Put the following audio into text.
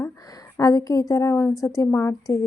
ಅದಕ್ಕೆ ಈ ಥರ ಒಂದು ಸತಿ ಮಾಡ್ತಿದ್ದೀವಿ.